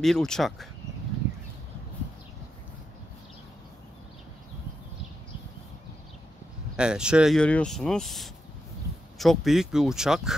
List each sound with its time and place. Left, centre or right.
0.0 s speech: centre
6.8 s speech: centre